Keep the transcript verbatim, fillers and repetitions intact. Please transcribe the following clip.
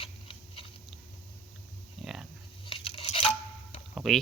Yan. Okay.